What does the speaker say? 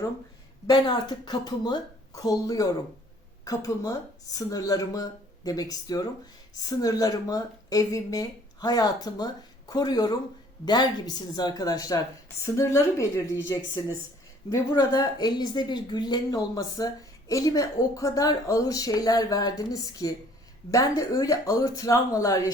Ben artık kapımı kolluyorum. Kapımı, sınırlarımı demek istiyorum. Sınırlarımı, evimi, hayatımı koruyorum der gibisiniz arkadaşlar. Sınırları belirleyeceksiniz. Ve burada elinizde bir güllenin olması, elime o kadar ağır şeyler verdiniz ki, ben de öyle ağır travmalar